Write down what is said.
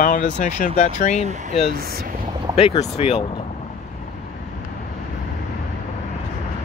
Final destination of that train is Bakersfield.